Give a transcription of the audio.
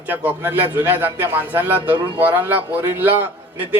आमच्या कोकणातल्या जुन्या जाणत्या माणसांना, तरुण पोरांना, पोरींना ते.